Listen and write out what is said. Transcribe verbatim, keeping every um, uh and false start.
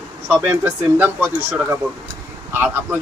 সবে এমটা সেম দাম পঁয়ত্রিশশো টাকা পড়বে। আর আপনার।